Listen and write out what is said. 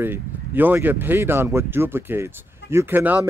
You only get paid on what duplicates. You cannot